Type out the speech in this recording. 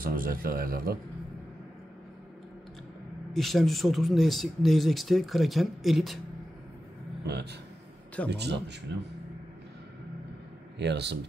Özellikle ayarlardan. İşlemci soğutucusu NZXT Kraken Elite. Evet. Tamam. 360 milim. Yarısı.